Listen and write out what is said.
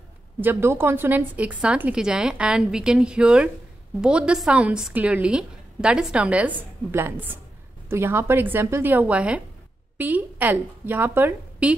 जब दो कॉन्सोनेंट्स एक साथ लिखे जाएं and we can hear both the sounds clearly, that is termed as blends. तो यहाँ पर एग्जाम्पल दिया हुआ है PL, यहाँ पर P।